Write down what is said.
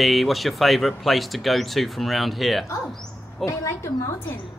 What's your favourite place to go to from around here? Oh, I like the mountain.